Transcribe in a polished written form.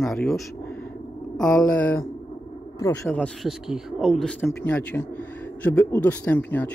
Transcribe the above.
Scenariusz, ale proszę Was wszystkich o udostępniacie, żeby udostępniać.